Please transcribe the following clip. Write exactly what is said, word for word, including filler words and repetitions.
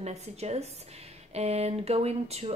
Messages and go into